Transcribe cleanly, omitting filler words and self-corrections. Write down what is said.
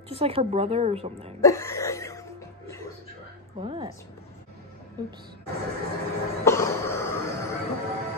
Just like her brother or something. What? Oops.